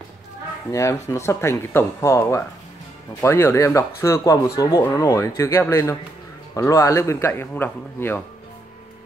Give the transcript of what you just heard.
Nhà em nó sắp thành cái tổng kho các bạn. Có nhiều đấy, em đọc sơ qua một số bộ nó nổi chưa ghép lên đâu. Còn loa nước bên cạnh em không đọc nữa nhiều.